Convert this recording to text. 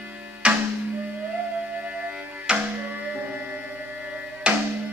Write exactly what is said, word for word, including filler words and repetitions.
(no speech)